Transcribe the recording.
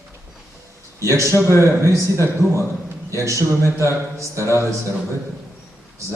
Якщо би ми всі так думали, якщо би ми так старалися робити,